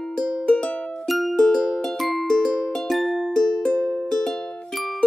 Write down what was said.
(no speech)